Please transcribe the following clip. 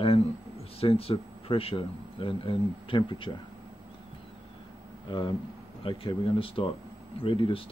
And sense of pressure and temperature. Okay, we're going to start. Ready to start.